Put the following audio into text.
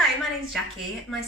Hi, my name's Jackie. My